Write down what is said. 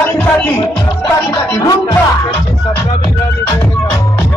Taki, taki, taki, rumba.